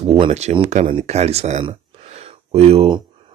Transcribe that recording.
Huwa inachemka na ni kali sana. Kwa hiyo.